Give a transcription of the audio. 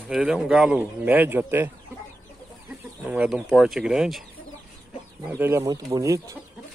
Ele é um galo médio até, não é de um porte grande, mas ele é muito bonito.